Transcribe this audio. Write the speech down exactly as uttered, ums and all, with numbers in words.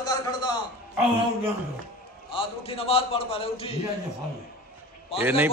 कर खड़दा। आओ आओ जान। आज उठी नमाज पढ़ पहले उठी। ये नहीं।